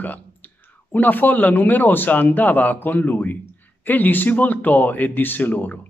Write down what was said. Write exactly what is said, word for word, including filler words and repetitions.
Una folla numerosa andava con lui. Egli si voltò e disse loro: